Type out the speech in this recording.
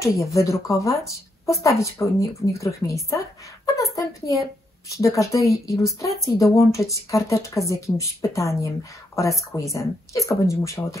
Je wydrukować, postawić w niektórych miejscach, a następnie do każdej ilustracji dołączyć karteczkę z jakimś pytaniem oraz quizem. Dziecko będzie musiało